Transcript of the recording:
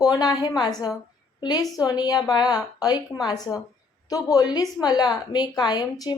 कोण आहे माझं? प्लीज सोनिया बाळा, ऐक माझं. तू बोललीस मला मी कायमची.